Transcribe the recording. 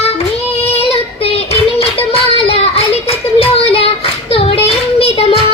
മേലൊത്ത് ഇണങ്ങിട്ട് മാല അലികത്തും ലോല തോടയും വിധമാ.